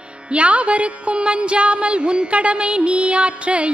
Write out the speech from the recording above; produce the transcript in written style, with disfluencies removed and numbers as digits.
யாவருக்கும் அஞ்சாமல் உன் கடமை நீ ஆற்ற.